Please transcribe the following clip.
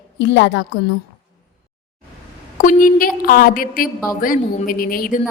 ഇല്ലാതാക്കുന്നു. കുഞ്ഞിൻ്റെ ആദ്യത്തെ ബവൽ മൂവ്മെൻറ്റിനെ ഇത്